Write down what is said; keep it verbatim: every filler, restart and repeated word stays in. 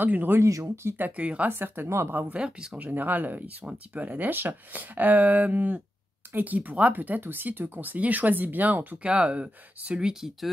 D'une religion qui t'accueillera certainement à bras ouverts, puisqu'en général, ils sont un petit peu à la dèche. Euh, et qui pourra peut-être aussi te conseiller. Choisis bien, en tout cas, euh, celui qui te